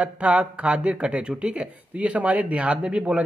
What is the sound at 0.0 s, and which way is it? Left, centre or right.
Speech, right.